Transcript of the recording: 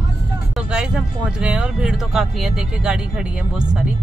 तो गाइस हम पहुंच गए हैं और भीड़ तो काफी है, देखिए गाड़ी खड़ी है बहुत सारी।